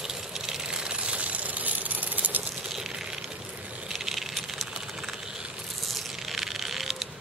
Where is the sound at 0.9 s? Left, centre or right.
Right.